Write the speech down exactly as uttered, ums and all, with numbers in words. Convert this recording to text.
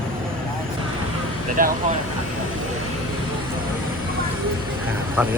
เดี๋ยวได้เขา อ่าตอนนี้